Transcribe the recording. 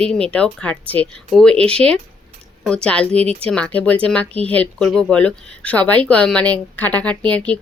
মেয়েটাও খাটছে, ও এসে ও চাল ধুয়ে দিচ্ছে, মাকে বলছে মা কী হেল্প করবো বলো। সবাই মানে খাটাখাটনি আর কি।